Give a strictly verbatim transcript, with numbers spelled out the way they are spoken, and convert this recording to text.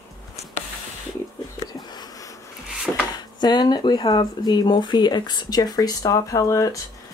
Okay. Then we have the Morphe X Jeffree Star palette.